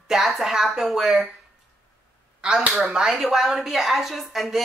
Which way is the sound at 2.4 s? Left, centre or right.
Right.